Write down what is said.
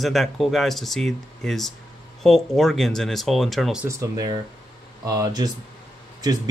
Isn't that cool, guys, to see his whole organs and his whole internal system there just